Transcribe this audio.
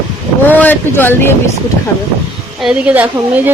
ও একটু জল দিয়ে বিস্কুট খাবে। আর এদিকে দেখো মেজে।